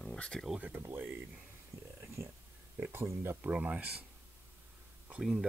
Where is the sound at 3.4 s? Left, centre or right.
Centre.